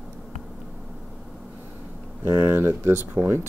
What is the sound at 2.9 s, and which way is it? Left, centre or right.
Speech, right.